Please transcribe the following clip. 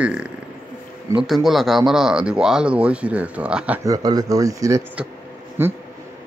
No tengo la cámara, digo, ah, les voy a decir esto, ah, les voy a decir esto.